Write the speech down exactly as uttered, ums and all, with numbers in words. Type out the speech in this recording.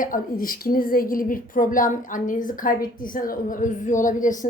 İlişkinizle ilgili bir problem, annenizi kaybettiyseniz onu özlüyor olabilirsiniz.